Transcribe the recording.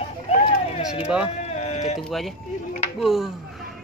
Ini masih di bawah, kita tunggu aja. Wuh.